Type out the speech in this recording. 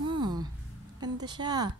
Ganda siya.